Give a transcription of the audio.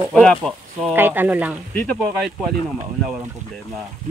Wala po. So, Kahit ano lang. Dito po kahit po alin ang mauna, walang problema.